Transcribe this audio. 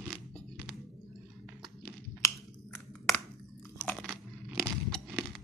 (no speech)